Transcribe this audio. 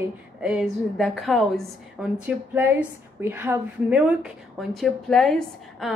Is the cows on cheap price. We have milk on cheap price.